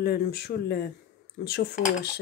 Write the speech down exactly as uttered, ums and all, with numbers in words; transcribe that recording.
نمشيو نشوفوا واش.